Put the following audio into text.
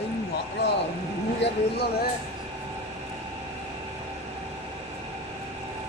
Mak lah, ya dulu lah.